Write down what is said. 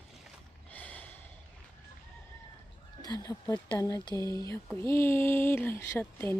Ta nó bớt ta nó chỉ có ít lần sát tiền.